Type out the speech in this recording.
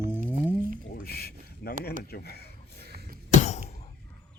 오이씨, 낙뢰는 좀.